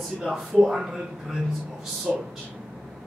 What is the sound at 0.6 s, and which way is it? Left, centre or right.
Speech, centre.